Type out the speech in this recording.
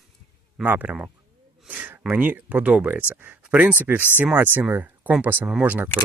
Напрямок. Мені подобається. В принципі, всіма цими компасами можна.